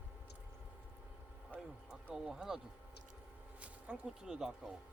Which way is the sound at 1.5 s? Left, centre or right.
Centre.